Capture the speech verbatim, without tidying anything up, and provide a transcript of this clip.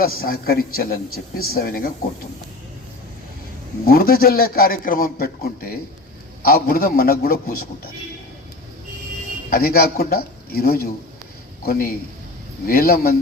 సహకరించాలని చెప్పి సవినయంగా కోరుతున్నా. బురద జల్లే కార్యక్రమం పెట్టుకుంటే ఆ బురద మనకు కూడా పూసుకుంటుంది. అది కాకుండా ఈరోజు కొన్ని వేల మంది.